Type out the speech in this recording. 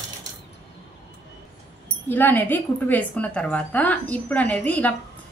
ఇలా అనేది కుట్టు వేసుకున్న తర్వాత ఇప్పుడు అనేది ఇలా